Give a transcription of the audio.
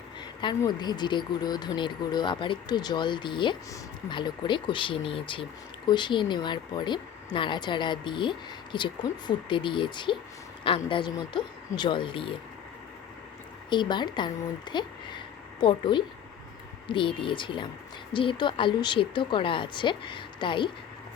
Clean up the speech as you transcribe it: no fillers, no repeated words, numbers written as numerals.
তার মধ্যে জিরে গুঁড়ো, ধনের গুঁড়ো, আবার একটু জল দিয়ে ভালো করে কষিয়ে নিয়েছি। কষিয়ে নেওয়ার পরে নাড়াচাড়া দিয়ে কিছুক্ষণ ফুটতে দিয়েছি আন্দাজ মতো জল দিয়ে। এইবার তার মধ্যে পটল দিয়ে দিয়েছিলাম। যেহেতু আলু সেদ্ধ করা আছে তাই।